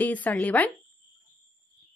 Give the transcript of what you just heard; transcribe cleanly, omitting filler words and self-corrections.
T Sullivan.